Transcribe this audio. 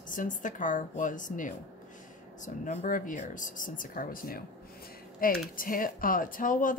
Since the car was new. So number of years since the car was new. A, tell whether